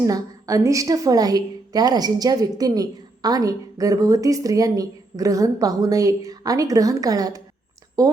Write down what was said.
अनिष्ट फळ आहे त्या राशींच्या व्यक्तींनी आणि गर्भवती स्त्रियांनी ग्रहण पाहू नये आणि ग्रहण काळात. ओम.